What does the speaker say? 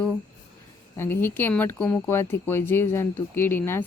કારણ કે હીકે મટકું મૂકવાથી કોઈ જીવજંતુ, કીડી નાસી.